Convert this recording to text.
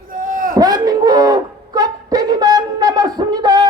대한민국 껍데기만 남았습니다.